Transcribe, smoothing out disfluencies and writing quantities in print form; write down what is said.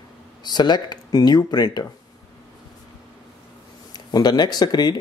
Select New Printer. On the next screen,